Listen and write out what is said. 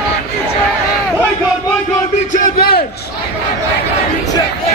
Պայքար, պայքար մինչև վերջ։